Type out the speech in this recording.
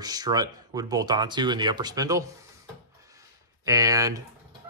Strut would bolt onto in the upper spindle. And